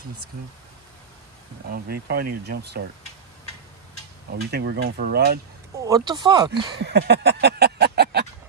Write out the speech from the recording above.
Let's go. We probably need a jump start. Oh, you think we're going for a ride? What the fuck?